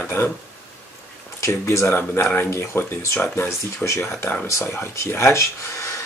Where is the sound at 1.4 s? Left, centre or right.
Left.